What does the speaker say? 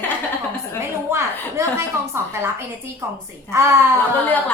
กองสี่ไม่รู้อ่ะ เลือกให้กองสองแต่รับ energy กองสี่ เราก็เลือก